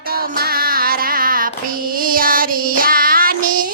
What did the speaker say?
મારા પિયરિયાની.